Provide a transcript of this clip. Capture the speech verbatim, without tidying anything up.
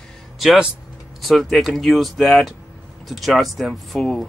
Just so that they can use that to charge them full.